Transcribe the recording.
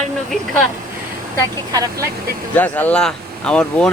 নবীর ঘর, তাকে খারাপ লাগবে। যাক আল্লাহ, আমার বোন।